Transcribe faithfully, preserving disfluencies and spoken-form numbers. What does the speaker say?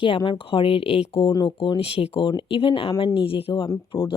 আমার ঘরের এই কোণ ও কোণ সে কোণ, ইভেন আমার নিজেকেও আমি।